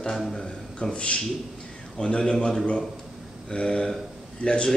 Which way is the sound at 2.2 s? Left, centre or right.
Centre.